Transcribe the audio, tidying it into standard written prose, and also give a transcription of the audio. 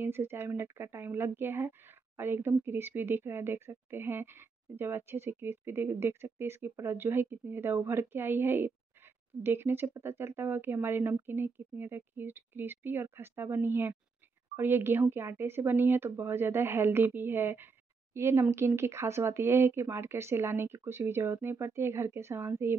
3 से 4 मिनट का टाइम लग गया है और एकदम क्रिस्पी दिख रहा है, देख सकते हैं। जब अच्छे से क्रिस्पी देख सकते हैं इसकी परत जो है कितनी ज़्यादा उभर के आई है। देखने से पता चलता हुआ कि हमारी नमकीन है कितनी ज़्यादा क्रिस्पी और खस्ता बनी है। और ये गेहूं के आटे से बनी है तो बहुत ज़्यादा हेल्दी भी है। ये नमकीन की खास बात यह है कि मार्केट से लाने की कुछ भी ज़रूरत नहीं पड़ती है, घर के सामान से ही।